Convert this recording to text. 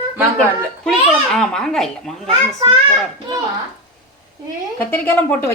மாங்காய் இல்லை. புளிக்குழம்பு. மாங்காய் இல்லை, மாங்காய் சூப்பராக இருக்கும். கத்திரிக்காயெல்லாம் போட்டு.